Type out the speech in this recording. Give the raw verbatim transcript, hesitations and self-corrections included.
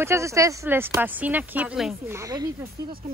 Muchos de ustedes les fascina Kipling. Padrísima. A ver mis vestidos que me